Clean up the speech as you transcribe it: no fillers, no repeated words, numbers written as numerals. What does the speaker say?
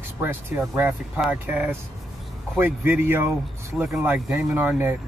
Express TR Graphic Podcast. Quick video. It's looking like Damon Arnette.